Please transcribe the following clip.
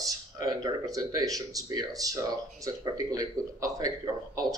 And representations bias that particularly could affect your outcome.